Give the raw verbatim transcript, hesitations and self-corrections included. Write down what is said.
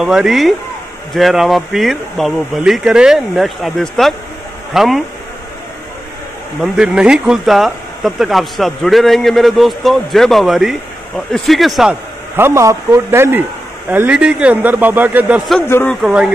बाबारी जय रामापीर, बाबू भली करे। नेक्स्ट आदेश तक हम मंदिर नहीं खुलता तब तक आप साथ जुड़े रहेंगे मेरे दोस्तों। जय बाबारी। और इसी के साथ हम आपको daily L E D के अंदर बाबा के दर्शन जरूर करवाएंगे।